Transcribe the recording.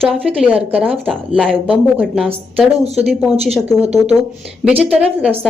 Traffic clear કરાવતા live બંબો ઘટના સ્થળ સુધી પહોંચી શક્યો હતો, તો બીજી તરફ રસ્તા.